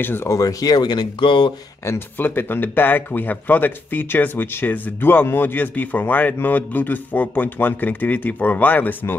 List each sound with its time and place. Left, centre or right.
0.0 s speech: left
0.3 s speech: left
1.9 s speech: left